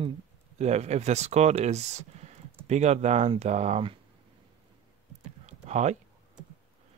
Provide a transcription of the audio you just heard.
If the score is bigger than the high.